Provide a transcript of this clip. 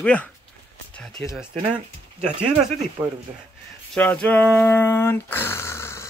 고요. 자, 뒤에서 봤을 때는, 자, 뒤에서 봤을 때도 이뻐요, 여러분들. 짜잔.